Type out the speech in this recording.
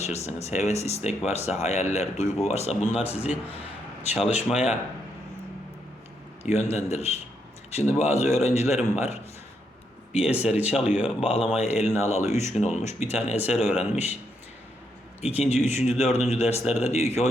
Çalışırsınız. Heves, istek varsa, hayaller, duygu varsa bunlar sizi çalışmaya yönlendirir. Şimdi bazı öğrencilerim var. Bir eseri çalıyor. Bağlamayı eline alalı 3 gün olmuş. Bir tane eser öğrenmiş. İkinci, üçüncü, dördüncü derslerde diyor ki